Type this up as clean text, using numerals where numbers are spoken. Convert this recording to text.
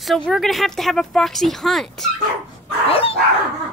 So we're gonna have to have a Foxy hunt. Really?